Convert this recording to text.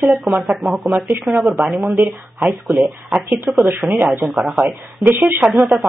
জেলার কুমারঘাট মহকুমার কৃষ্ণনগর বাণীমন্দির হাইস্কুলে এক চিত্র প্রদর্শনীর আয়োজন করা হয়। দেশের স্বাধীনতার।